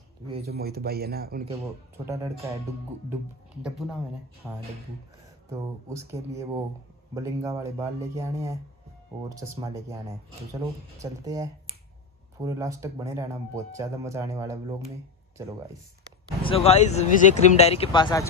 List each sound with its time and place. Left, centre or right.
0.5 s speech: right
2.0 s speech: centre
3.6 s speech: centre
16.4 s speech: centre